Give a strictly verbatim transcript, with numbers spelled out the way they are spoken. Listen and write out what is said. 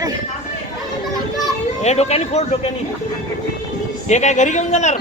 हे डोक्याने फोड, डोक्याने. हे काय घरी घेऊन जाणार?